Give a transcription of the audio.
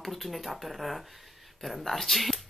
Opportunità per andarci.